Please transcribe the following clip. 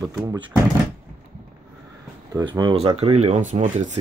Тумбочка. То есть мы его закрыли, он смотрится.